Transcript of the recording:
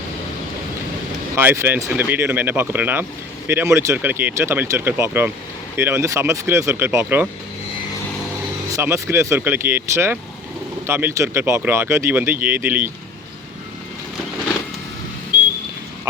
Hi friends, இந்த video நம்ம என்ன பார்க்க போகிறோம்னா பிறமொழி சொற்களுக்கு ஏற்ற தமிழ் சொற்கள் பார்க்குறோம். இதில் வந்து சமஸ்கிருத சொற்கள் பார்க்குறோம். சமஸ்கிருத சொற்களுக்கு ஏற்ற தமிழ் சொற்கள் பார்க்குறோம். அகதி வந்து ஏதிலி.